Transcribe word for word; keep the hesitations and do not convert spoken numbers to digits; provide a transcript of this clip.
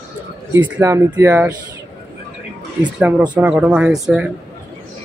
ইসলাম ইতিহাস, ইসলাম রচনা ঘটনা হয়েছে।